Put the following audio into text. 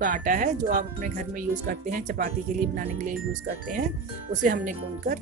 का आटा है जो आप अपने घर में यूज़ करते हैं, चपाती के लिए बनाने के लिए यूज़ करते हैं, उसे हमने गूंद कर।